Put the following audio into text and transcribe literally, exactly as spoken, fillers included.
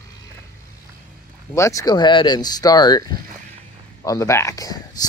Let's go ahead and start on the back.